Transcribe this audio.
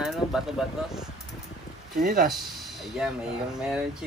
Ano, bato-bato. Chinilas. Ayan, mayroon.